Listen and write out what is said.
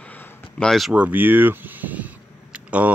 Nice review.